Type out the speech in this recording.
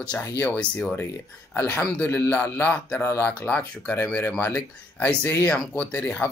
चाहिए वैसी हो रही है। अल्हम्दुलिल्लाह, अल्लाह तेरा लाख लाख शुक्र है मेरे मालिक। ऐसे ही हमको तेरी।